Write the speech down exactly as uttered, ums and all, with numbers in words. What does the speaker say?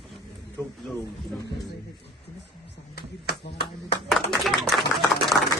Çok güzel oldu.